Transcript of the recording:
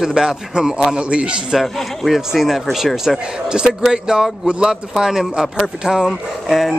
To the bathroom on a leash, so we have seen that for sure. So just a great dog. Would love to find him a perfect home, and